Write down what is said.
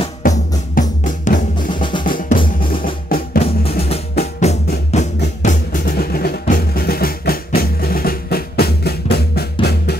(no speech)